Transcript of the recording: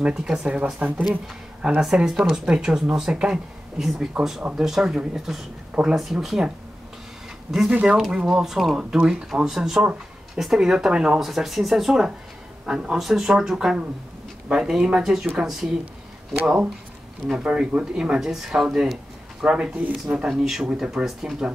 Cosmética se ve bastante bien. Al hacer esto, los pechos no se caen. This is because of the surgery. Esto es por la cirugía. This video we will also do it uncensor. Este video también lo vamos a hacer sin censura. And uncensor, you can, by the images, you can see well, in a very good images, how the gravity is not an issue with the breast implant.